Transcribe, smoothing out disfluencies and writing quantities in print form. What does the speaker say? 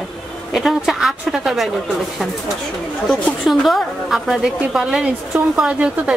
এটা হচ্ছে 800 টাকার ব্যাগের কালেকশন। তো খুব সুন্দর, আপনারা দেখতেই পারলেন স্টোন করা যেহেতু তাই।